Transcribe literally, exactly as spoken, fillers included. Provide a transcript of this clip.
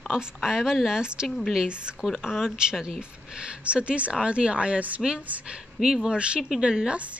Of everlasting bliss, Quran Sharif. So these are the ayats, means we worship in Allah's.